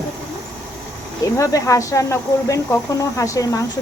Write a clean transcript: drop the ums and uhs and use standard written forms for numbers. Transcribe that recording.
এভাবে হাঁস রান্না করবেন, কখনো হাঁসের মাংস।